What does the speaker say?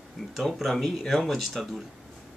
Então, para mim, é uma ditadura.